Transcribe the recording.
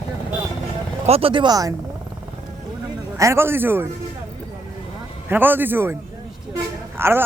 কত দিবান? এখন কত দিছুন? এখন কত দিছুন? আর।